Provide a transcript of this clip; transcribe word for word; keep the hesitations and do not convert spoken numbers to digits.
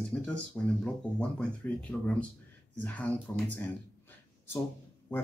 Centimeters when a block of one point three kilograms is hung from its end. So we're